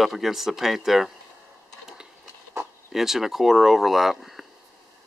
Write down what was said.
Up against the paint there. 1.25 inch overlap.